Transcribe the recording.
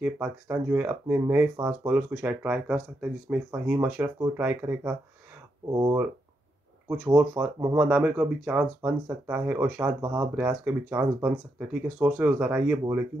कि पाकिस्तान जो है अपने नए फास्ट बॉलर्स को शायद ट्राई कर सकता है, जिसमें फ़हीम अशरफ को ट्राई करेगा और कुछ और मोहम्मद आमिर का भी चांस बन सकता है और शायद वहाब रियाज का भी चांस बन सकता है, ठीक है। सोर्सेज ज़रा ये बोले।